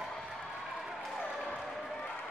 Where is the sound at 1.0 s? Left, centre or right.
Centre.